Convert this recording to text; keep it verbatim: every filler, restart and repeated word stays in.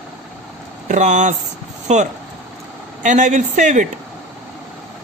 Transfer, and I will save it.